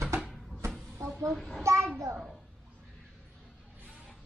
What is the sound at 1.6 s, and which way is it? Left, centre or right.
Child singing, right.